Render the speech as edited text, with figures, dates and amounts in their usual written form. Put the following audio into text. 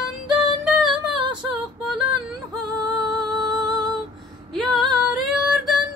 Dönme magşuk bolan how. Ýar ýardan.